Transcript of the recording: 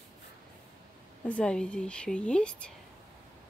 Завязи еще есть.